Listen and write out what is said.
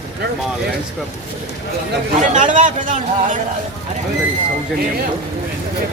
మా Lions club సభ్యుల అందరి సౌజన్యంతో.